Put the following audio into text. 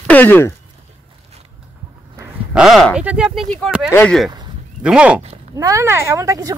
এই যে, হ্যাঁ, এটা দিয়ে আপনি কি করবেন? এই যে দিমু। না না না, এমনটা কিছু।